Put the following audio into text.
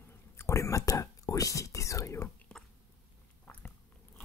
これまた美味しいですわよ。